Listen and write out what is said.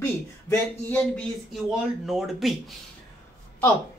B, where ENB is evolved node B. अब।